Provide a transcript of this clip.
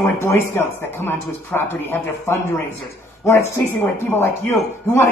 Away Boy Scouts that come onto his property, have their fundraisers, or it's chasing away people like you who want